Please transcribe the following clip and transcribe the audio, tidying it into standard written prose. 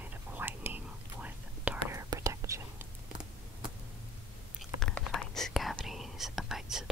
Whitening with tartar protection. Fights cavities, fights.